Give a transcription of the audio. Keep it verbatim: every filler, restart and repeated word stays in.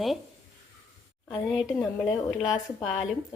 അതിനായിട്ട് നമ്മൾ ഒരു ഗ്ലാസ് പാലും.